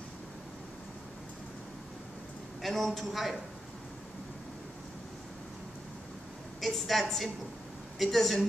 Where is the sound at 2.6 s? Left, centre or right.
Centre.